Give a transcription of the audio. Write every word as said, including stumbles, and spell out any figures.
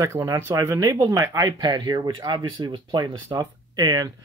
Second one on. So I've enabled my iPad here, which obviously was playing the stuff, and